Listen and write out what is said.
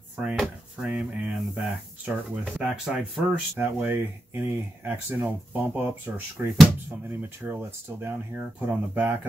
Frame and the back. Start with back side first. That way any accidental bump ups or scrape ups from any material that's still down here, put on the back.